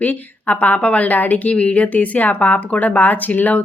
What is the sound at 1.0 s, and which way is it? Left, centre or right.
Speech, left.